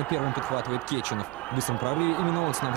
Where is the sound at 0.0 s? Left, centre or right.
Left.